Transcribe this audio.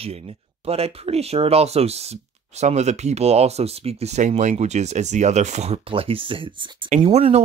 But I'm pretty sure it also some of the people also speak the same languages as the other four places. And you want to know